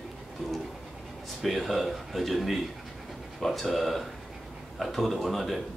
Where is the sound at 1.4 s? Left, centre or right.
Centre.